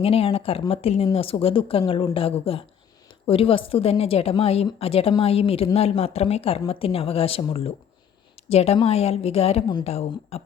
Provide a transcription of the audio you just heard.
എങ്ങനെയാണ് കർമ്മത്തിൽ നിന്ന് സുഖദുഃഖങ്ങൾ ഉണ്ടാകുക? ഒരു വസ്തു തന്നെ ജഡമായും അജഡമായും ഇരുന്നാൽ മാത്രമേ കർമ്മത്തിന് അവകാശമുള്ളൂ. ജഡമായാൽ വികാരമുണ്ടാവും.